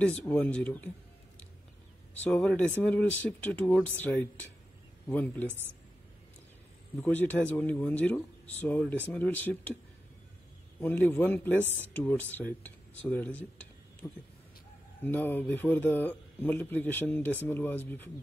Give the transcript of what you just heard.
It is 1 0. Okay, so our decimal will shift towards right one place because it has only 1 0, so our decimal will shift only one place towards right. So that is it. Okay, now before the multiplication decimal was